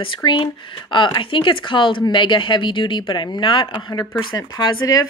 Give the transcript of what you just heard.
The screen. I think it's called Mega Heavy Duty, but I'm not 100% positive.